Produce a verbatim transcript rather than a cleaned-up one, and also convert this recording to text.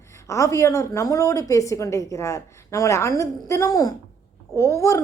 ஆவியானவர் நம்மளோடு பேசிக்கொண்டிருக்கிறார். நம்மளை அனுதினமும் ஒவ்வொரு.